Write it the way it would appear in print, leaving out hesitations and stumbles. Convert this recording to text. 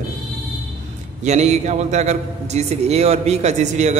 यानी कि क्या बोलते हैं, अगर जीसीडी ए और बी का जीसीडी अगर।